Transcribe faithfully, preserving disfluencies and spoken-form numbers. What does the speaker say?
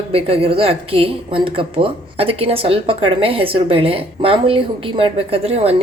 ಬೇಕಾಗಿರೋದು ಅಕ್ಕಿ ಒಂದು ಕಪ್ಪು, ಅದಕ್ಕಿಂತ ಸ್ವಲ್ಪ ಕಡಿಮೆ ಹೆಸರುಬೇಳೆ. ಮಾಮೂಲಿ ಹುಗ್ಗಿ ಮಾಡಬೇಕಾದ್ರೆ ಒನ್.